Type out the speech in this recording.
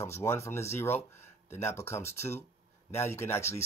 Becomes 1 from the 0, then that becomes 2. Now you can actually